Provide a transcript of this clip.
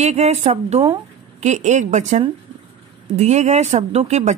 दिए गए शब्दों के एक वचन, दिए गए शब्दों के।